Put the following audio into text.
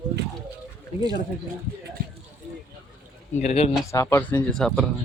எங்கே கிடச்சி? இங்கே இருக்கிறவங்க சாப்பாடு செஞ்சு சாப்பிட்றாங்க.